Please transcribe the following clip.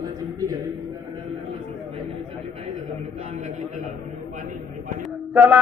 चिमटी घ्यावी, मुलगा रडायला लागला. सासूबाईंनी विचारले, काय झालं? म्हणे तहान लागली त्याला. म्हणे मग पाणी, म्हणे पाणी. चला.